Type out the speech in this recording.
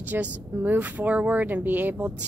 Just move forward and be able